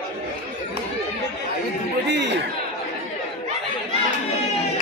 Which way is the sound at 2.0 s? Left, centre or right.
Right.